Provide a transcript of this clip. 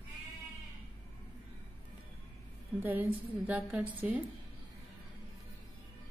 1.5 ইঞ্চি দাগ কাটছি।